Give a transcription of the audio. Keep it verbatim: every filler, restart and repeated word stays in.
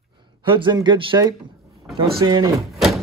Hood's in good shape. Don't see any.